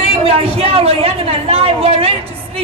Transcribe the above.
We are here, we're young and alive, we're ready to sleep.